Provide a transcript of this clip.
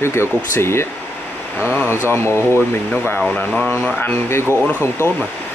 Như kiểu cục xỉ ấy. Đó, do mồ hôi mình nó vào là nó ăn cái gỗ nó không tốt mà.